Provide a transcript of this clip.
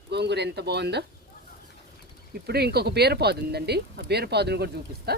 గోంగూర ఎంత బాగుందో. ఇప్పుడు ఇంకొక బీరపాదు ఉందండి, ఆ బీరపాదును కూడా చూపిస్తా.